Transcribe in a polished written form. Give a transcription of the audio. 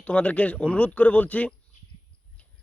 তোমাদেরকে অনুরোধ করে বলছি।